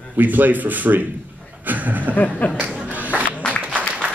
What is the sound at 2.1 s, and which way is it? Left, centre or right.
Speech, left.